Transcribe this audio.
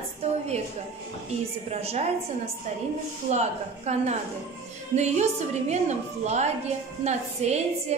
Века и изображается на старинных флагах Канады, на ее современном флаге, на центе.